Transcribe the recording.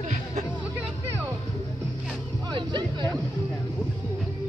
C'est toi qui l'as fait, oh. Oh, elle jump, hein.